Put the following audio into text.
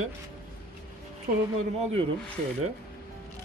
Tohumlarımı alıyorum şöyle.